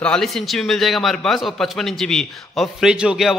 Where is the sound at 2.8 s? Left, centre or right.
Centre.